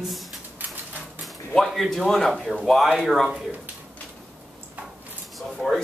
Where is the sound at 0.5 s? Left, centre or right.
Right.